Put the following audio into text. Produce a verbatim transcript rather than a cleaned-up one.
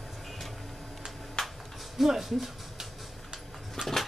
No, it isn't.